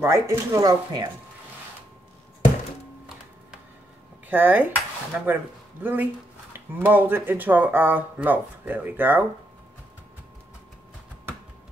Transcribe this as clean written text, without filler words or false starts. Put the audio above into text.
Right into the loaf pan. Okay, and I'm going to really mold it into a loaf. There we go.